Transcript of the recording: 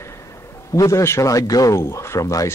Whither shall I go from thy